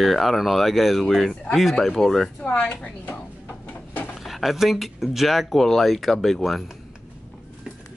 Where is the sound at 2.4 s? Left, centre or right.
Left.